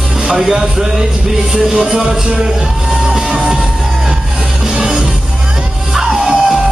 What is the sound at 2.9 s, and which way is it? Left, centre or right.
Music, centre.